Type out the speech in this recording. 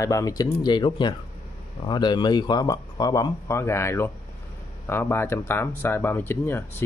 39 dây rút nha. Đó, đề mi khóa bấm, khóa gài luôn. Đó, 380 size 39 nha.